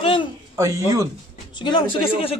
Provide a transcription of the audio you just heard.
Ayun. Sige lang, sige, sige, sige.